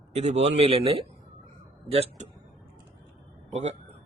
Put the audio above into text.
ఇది bone meal అండి. Just ఒక